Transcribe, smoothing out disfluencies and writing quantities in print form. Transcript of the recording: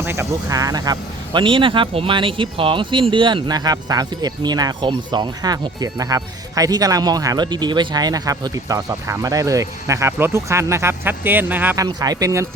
ให้กับลูกค้านะครับ วันนี้นะครับผมมาในคลิปของสิ้นเดือนนะครับ 31 มีนาคม 2567 นะครับ ใครที่กำลังมองหารถดีๆไว้ใช้นะครับโทรติดต่อสอบถามมาได้เลยนะครับ รถทุกคันนะครับ ชัดเจนนะครับคันขายเป็นเงิน